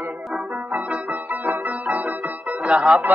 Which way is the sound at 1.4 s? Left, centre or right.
Right.